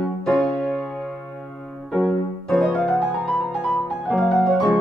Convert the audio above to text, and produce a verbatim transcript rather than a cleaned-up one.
(no speech)